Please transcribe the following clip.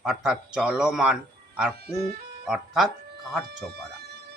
অর্থাৎ চলমান, আর কু অর্থাৎ কার্য করা।